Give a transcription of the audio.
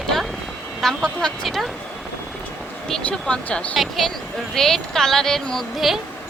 এটা দাম কত থাকছে? এটা 350। দেখেন রেড কালারের মধ্যে।